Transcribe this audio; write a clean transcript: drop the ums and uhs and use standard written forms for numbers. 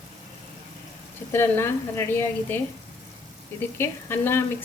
ಚಿತ್ರಾನ್ನ ರೆಡಿಯಾಗಿದೆ. ಇದಕ್ಕೆ ಅನ್ನ ಮಿಕ್ಸ್.